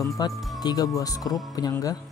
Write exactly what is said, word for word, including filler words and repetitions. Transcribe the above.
Keempat, tiga buah skrup penyangga.